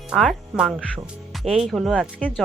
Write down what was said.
আর মাংস। এই হলো আজকে।